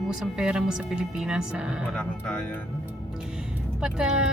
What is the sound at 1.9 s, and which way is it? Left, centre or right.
Speech, centre.